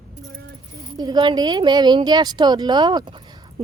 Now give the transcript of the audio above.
ఇదిగోండి, మేము ఇండియా స్టోర్లో.